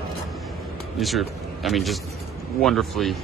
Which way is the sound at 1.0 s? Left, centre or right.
Centre.